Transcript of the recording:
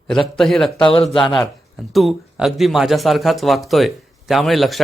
रक्त हे रक्तावर जाणार आणि तू अगदी माझ्यासारखाच वागतोय, त्यामुळे लक्षात.